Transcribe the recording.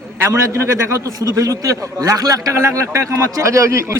এমন একজনকে দেখাও তো শুধু ফেসবুক থেকে লাখ লাখ টাকা, লাখ লাখ টাকা কামাচ্ছে। আচ্ছা, ওই যে।